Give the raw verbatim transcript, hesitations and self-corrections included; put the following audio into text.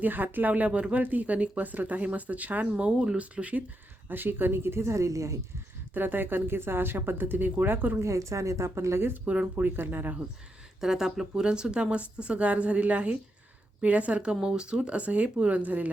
हात लावल्याबरोबर ती कणिक पसरत आहे. मस्त छान मऊ लुसलुशीत अशी कणिक इथे झालेली आहे. तर आता या कणकेचा अशा पद्धतीने गोळा करून घ्यायचा आणि आता आपण लगेच पुरणपोळी करणार आहोत. तर आता आपलं पुरणसुद्धा मस्त असं गार झालेलं आहे, पेढ्यासारखं मऊसूत असं हे पुरण झालेलं.